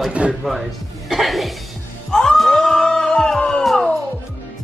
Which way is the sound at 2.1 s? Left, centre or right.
Centre.